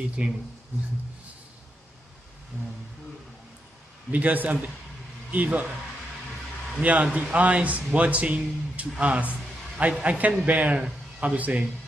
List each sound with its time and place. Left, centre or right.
0.2 s a man's voice: right
4.1 s a man's voice: right
6.8 s a man's voice: right
9.0 s a sound: right
9.9 s a man's voice: right